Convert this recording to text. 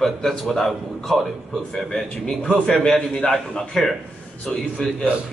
But that's what I would call it, per fair value. Mean per fair value means I do not care. So if